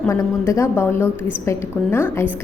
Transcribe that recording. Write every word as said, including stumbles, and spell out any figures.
మనం ముందుగా బౌల్లో తీసి పెట్టుకున్న ఐస్.